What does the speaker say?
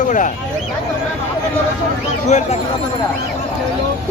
করে? কোয়েল পাখি কত করে?